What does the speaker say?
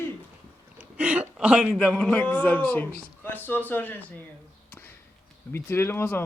Aniden vurmak güzel bir şeymiş. Kaç soru soracaksın ya? Bitirelim o zaman.